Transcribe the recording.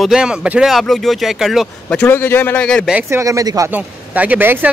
तो बछड़े आप लोग जो चेक कर लो, बछड़ों के जो है मतलब अगर बैक से अगर मैं दिखाता हूँ, ताकि बैक से।